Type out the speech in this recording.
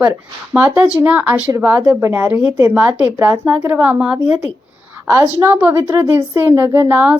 પર માતાજીના આશીર્વાદ બન્યા રહે તે માટે પ્રાર્થના કરવામાં આવી હતી. આજના પવિત્ર દિવસે નગરના